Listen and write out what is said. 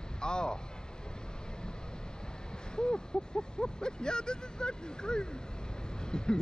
Oh. Yeah, this is fucking crazy.